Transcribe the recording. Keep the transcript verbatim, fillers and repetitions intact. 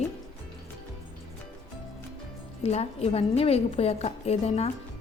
ఇలా ఇవన్నీ వేగిపోయాక ఏదైనా.